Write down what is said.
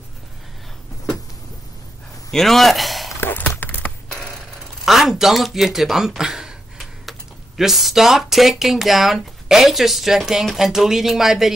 You know what? I'm done with YouTube. Just stop taking down, age restricting, and deleting my videos.